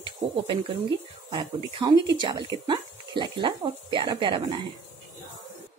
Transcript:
को ओपन करूंगी और आपको दिखाऊंगी कि चावल कितना खिला खिला और प्यारा प्यारा बना है।